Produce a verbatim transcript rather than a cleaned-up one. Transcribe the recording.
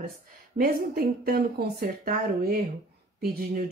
Mesmo tentando consertar o erro, pedindo.